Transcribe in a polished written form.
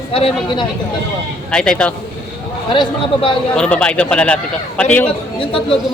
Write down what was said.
Pare, mag-ina itong dalawa. Ah, ito. Parehas mga babae yan. Puro babae daw pala lahat ito. Pati yung Yung tatlo.